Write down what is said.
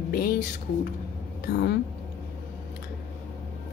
Bem escuro. Então,